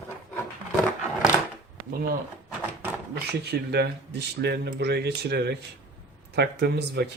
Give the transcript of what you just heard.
Bunu bu şekilde dişlerini buraya geçirerek taktığımız vakit.